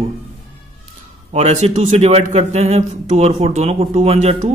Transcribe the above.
और ऐसे 2 से डिवाइड करते हैं 2 और 4 दोनों को, 2 1 जा 2।